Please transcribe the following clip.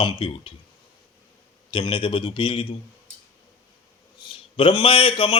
કંપી ઉઠ્યું. તેમણે તે બધું પી લીધું. બ્રહ્માએ કમળ.